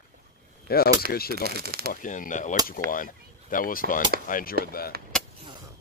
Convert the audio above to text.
Yeah, that was good shit. Don't hit the fucking electrical line. That was fun. I enjoyed that.